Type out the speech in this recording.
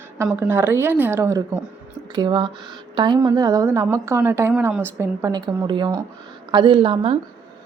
நமக்கு நிறைய நேரம் இருக்கும், ஓகேவா? டைம் வந்து, அதாவது நமக்கான டைமை நம்ம ஸ்பெண்ட் பண்ணிக்க முடியும். அது இல்லாமல்.